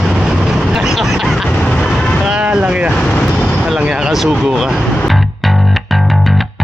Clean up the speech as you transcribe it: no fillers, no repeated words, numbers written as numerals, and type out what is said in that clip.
Ah, lang ya. Alang ya, kasugo ka.